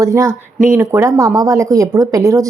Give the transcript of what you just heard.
వదినా, నేను కూడా మా అమ్మ వాళ్ళకు ఎప్పుడూ పెళ్లి రోజు.